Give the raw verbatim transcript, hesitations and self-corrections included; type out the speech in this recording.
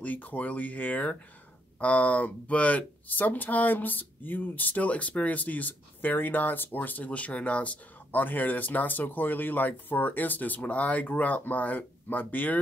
Coily hair, um, but sometimes you still experience these fairy knots or single strand knots on hair that's not so coily. Like, for instance, when I grew out my, my beard,